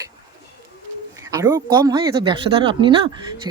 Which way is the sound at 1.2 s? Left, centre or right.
Centre.